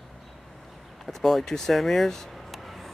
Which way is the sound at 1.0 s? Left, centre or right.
Centre.